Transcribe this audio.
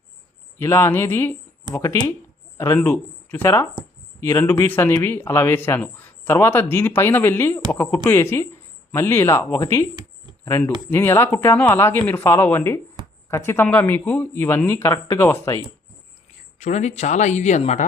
ఇలా అనేది 1 2 చూసారా, ఈ రెండు బీడ్స్ అనేవి అలా వేసాను. తర్వాత దీనిపైన వెళ్ళి ఒక కుట్టు వేసి మళ్ళీ ఇలా 1 2 నేను ఎలా కుట్టానో అలాగే మీరు ఫాలో అవ్వండి. ఖచ్చితంగా మీకు ఇవన్నీ కరెక్ట్గా వస్తాయి. చూడండి, చాలా ఈజీ అన్నమాట.